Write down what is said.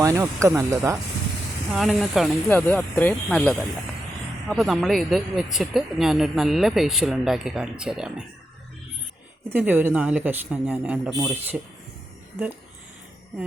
ഒക്കെ നല്ലതാണ്. ആണുങ്ങൾക്കാണെങ്കിൽ അത് അത്രയും നല്ലതല്ല. അപ്പോൾ നമ്മൾ ഇത് വെച്ചിട്ട് ഞാനൊരു നല്ല ഫേഷ്യൽ ഉണ്ടാക്കി കാണിച്ചു തരാമേ. ഇതിന്റെ ഒരു 4 കഷ്ണം ഞാൻ കണ്ട് മുറിച്ച് ഇത്.